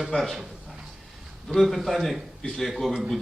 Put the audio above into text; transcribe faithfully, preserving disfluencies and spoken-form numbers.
Перше питання. Друге питання, після якого ми будемо.